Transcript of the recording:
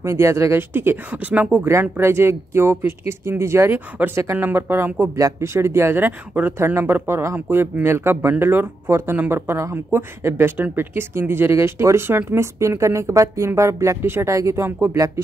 में दिया जाएगा, ठीक है। और इसमें हमको ग्रैंड प्राइज है के फिस्ट की स्किन दी जा रही है और सेकंड नंबर पर हमको black T shirt दिया जा रहा है और थर्ड नंबर पर हमको ये मेल का बंडल और फोर्थ नंबर पर हमको ये वेस्टर्न पेट की स्किन दी जा रही है। और इस इवेंट में स्पिन करने के बाद 3 बार black T shirt आएगी तो हमको ब्लैक टी